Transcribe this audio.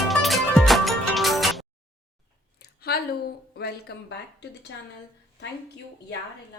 Hello, welcome back to the channel. Thank you ಯಾರೆಲ್ಲ.